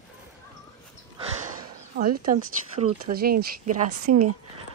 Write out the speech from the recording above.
Olha o tanto de fruta, gente, que gracinha.